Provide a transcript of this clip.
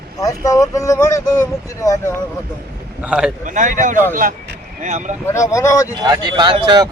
આસ્થા hotel ને મળે તો મૂકી દેવાનો. બનાવી દઉં રોટલા. હે હમણાં. બનાવવા. હજી 5-6.